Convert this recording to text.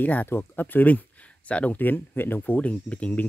Là thuộc ấp Suối Bình, xã Đồng Tiến, huyện Đồng Phú, tỉnh Bình.